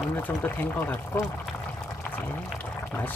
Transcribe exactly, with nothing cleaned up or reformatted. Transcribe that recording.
어느 정도 된 것 같고 이제.